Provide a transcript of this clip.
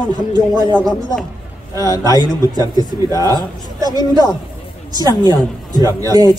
함종환이라고 합니다. 나이는 묻지 않겠습니다. 식당입니다. 7학년. 7학년. 네.